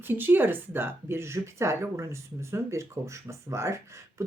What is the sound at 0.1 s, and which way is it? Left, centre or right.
Speech, right.